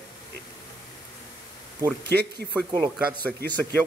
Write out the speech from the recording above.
Por que que foi colocado isso aqui? Isso aqui é o